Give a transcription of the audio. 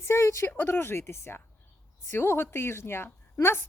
Обіцяючи одружитися цього тижня, наступного.